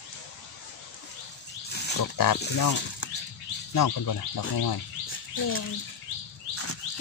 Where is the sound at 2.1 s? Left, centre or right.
Left.